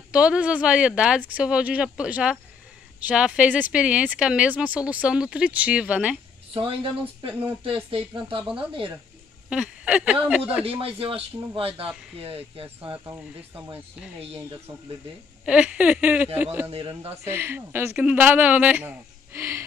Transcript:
Todas as variedades que o seu Valdir já fez a experiência com a mesma solução nutritiva, né? Só ainda não testei plantar bananeira. Tem uma muda ali, mas eu acho que não vai dar, porque são já estão desse tamanho assim, né? E ainda são com bebê. E a bananeira não dá certo, não. Acho que não dá não, né? Não.